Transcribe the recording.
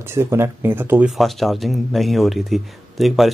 अच्छे से कनेक्ट नहीं था तो भी फास्ट चार्जिंग नहीं हो रही थी। तो एक बार।